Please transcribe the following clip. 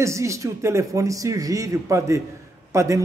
Existe o telefone Sirgílio para denunciar.